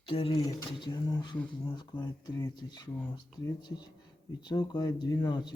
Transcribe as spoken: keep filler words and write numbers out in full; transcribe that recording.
тридцять. А ну що тут у нас каже тридцять? Що у нас тридцять? Від цього каже дванадцять.